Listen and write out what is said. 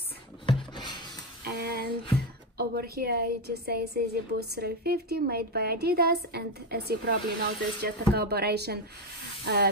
And over here it just says Yeezy Boost 350 made by Adidas, and as you probably know, there's just a collaboration.